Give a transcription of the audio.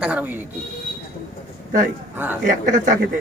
খারাপ হয়ে যেত। তাই? হ্যাঁ। এই 1 টাকা চা খেতে?